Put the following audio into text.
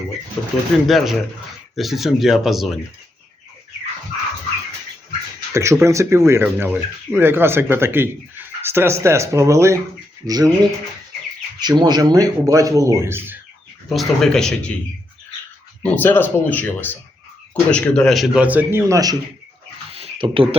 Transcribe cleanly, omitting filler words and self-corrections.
Тобто от він держить десь у цьому діапазоні. Так що, в принципі, вирівняли. Ну, якраз якби такий стрес-тест провели вживу, чи можемо ми убрати вологість. Просто викачати її. Ну, це раз вийшло. Курочки, до речі, 20 днів наші. Тобто.